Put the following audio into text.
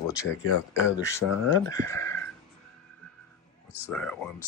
We'll check out the other side. What's that one?